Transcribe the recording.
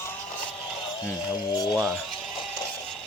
ครับวัว